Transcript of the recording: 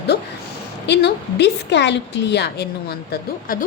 ಇನ್ನು ಡಿಸ್ಕ್ಯಾಲ್ಕ್ಯುಲಿಯಾ ಎನ್ನುವಂಥದ್ದು ಅದು.